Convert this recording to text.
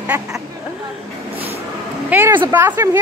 Hey, there's a bathroom here.